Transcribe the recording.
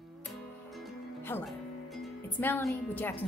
Hello, it's Melanie with Jackson.